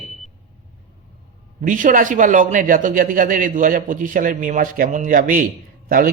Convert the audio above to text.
বৃষ রাশি বা লগ্নের জাতক জাতিকাদের এই 2025 সালের মে মাস কেমন যাবে? তাহলে